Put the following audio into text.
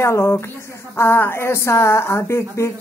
Dialogue is a big, big